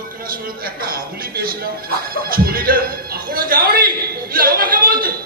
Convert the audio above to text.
দক্ষিণা একটা আদুলি পেয়েছিলাম, ঝুলিটা। এখনো যাওনি? তুই আমাকে বলছিস?